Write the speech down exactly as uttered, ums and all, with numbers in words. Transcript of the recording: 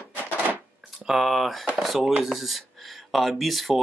Uh, so this is uh, bits for.